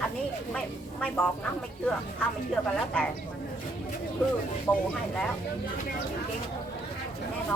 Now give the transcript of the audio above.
อันนี้ไม่บอกนะไม่เชื่อ ถ้าไม่เชื่อกันแล้วแต่ คือปู่ให้แล้ว จริงๆแน่นอน.